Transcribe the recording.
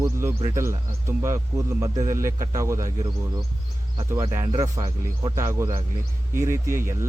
ಕೂದಲು ಬ್ರಿಟಲ್, ತುಂಬ ಕೂದಲು ಮಧ್ಯದಲ್ಲೇ ಕಟ್ಟಾಗೋದಾಗಿರ್ಬೋದು, ಅಥವಾ ಡ್ಯಾಂಡ್ರಫ್ ಆಗಲಿ, ಹೊಟ್ಟಾಗೋದಾಗಲಿ, ಈ ರೀತಿಯ ಎಲ್ಲ.